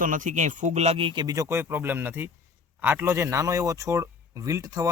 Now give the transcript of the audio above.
નથી ક્યાંય ફૂગ લાગી કે બીજો કોઈ પ્રોબ્લેમ નથી. આટલો જે નાનો એવો છોડ વિલ્ટ થવા.